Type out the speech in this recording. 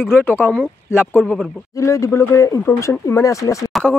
শীঘ্ৰেই টকাসমূহ লাভ কৰিব পাৰিব। আজিলৈ দিবলগীয়া ইনফৰমেশ্যন ইমানেই আছিলে। আশা।